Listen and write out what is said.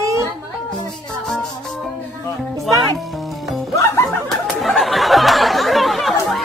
Start!